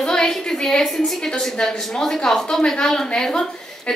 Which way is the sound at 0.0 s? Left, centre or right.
Centre.